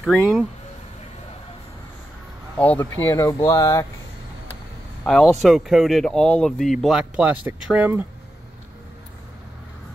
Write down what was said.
Green, all the piano black. I also coated all of the black plastic trim.